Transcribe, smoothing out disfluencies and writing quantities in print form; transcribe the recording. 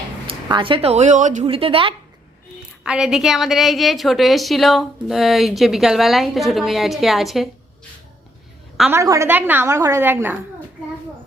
আছে তো ওই ও ঝুড়িতে দেখ। আর এদিকে আমাদের এই যে ছোট এসেছিল এই যে বিকালবেলায়, তো ছোট মেয়ে আজকে আছে। আমার ঘরে দেখ না, আমার ঘরে দেখ না।